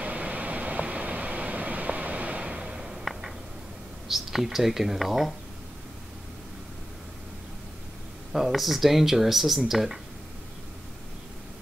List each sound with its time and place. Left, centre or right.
0.0 s vehicle: right; by 3.0 s centre
4.1 s speech: centre
8.3 s speech: centre